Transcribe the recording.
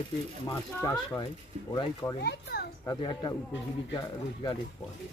মাছ চাষ হয়, ওরাই করেন, তাদের একটা উপজীবিকা রোজগারের পথ।